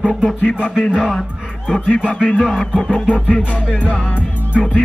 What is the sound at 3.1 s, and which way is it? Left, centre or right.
Music, left.